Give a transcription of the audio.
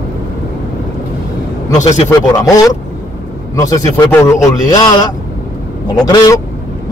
No sé si fue por amor, no sé si fue por obligada, no lo creo.